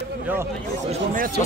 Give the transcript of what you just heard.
Ja, das war mehr zu.